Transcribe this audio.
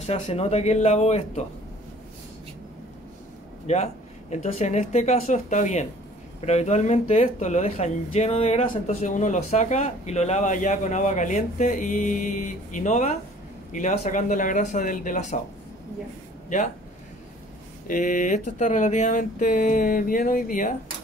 O sea, se nota que él lavó esto. ¿Ya? Entonces en este caso está bien. Pero habitualmente esto lo dejan lleno de grasa, entonces uno lo saca y lo lava ya con agua caliente y nova y le va sacando la grasa del asado. ¿Ya? ¿Ya? Esto está relativamente bien hoy día.